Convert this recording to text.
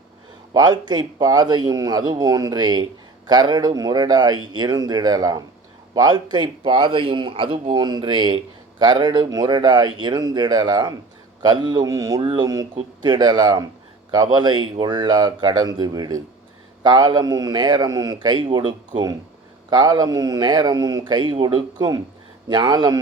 வாழ்க்கை பாதையும் அதுபோன்றே கரடு முரடாய் இருந்திடலாம். வாழ்க்கை பாதையும் அதுபோன்றே கரடு முரடாய் இருந்திடலாம். கல்லும் முள்ளும் குத்திடலாம், கவலை கொள்ளா கடந்துவிடு. காலமும் நேரமும் கை கொடுக்கும், காலமும் நேரமும் கை கொடுக்கும். ஞாலம்.